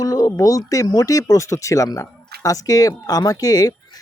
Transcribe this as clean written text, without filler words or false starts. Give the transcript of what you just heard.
বলতে মোটেই প্রস্তুত ছিলাম না। আজকে আমাকে।